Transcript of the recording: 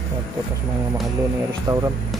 Adto ta sa mga mahalon nga restaurant.